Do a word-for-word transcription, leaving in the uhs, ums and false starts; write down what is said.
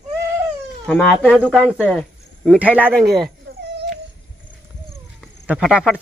हम आते हैं दुकान से, मिठाई ला देंगे। तो फटाफट।